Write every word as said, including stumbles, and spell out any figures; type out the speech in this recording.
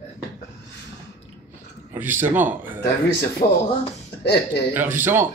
Alors justement, euh, T'as vu, c'est fort, hein? Alors justement,